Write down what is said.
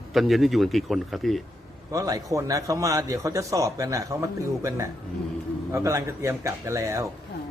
ตอนเย็นนี่อยู่กันกี่คนครับพี่ ก็หลายคนนะเขามาเดี๋ยวเขาจะสอบกันน่ะเขามาติวกันน่ะ เขากำลังจะเตรียมกลับกันแล้ว ค่ะ